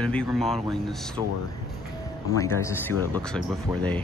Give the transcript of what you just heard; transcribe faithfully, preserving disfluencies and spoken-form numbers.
Gonna be remodeling this store. I want you guys to see what it looks like before they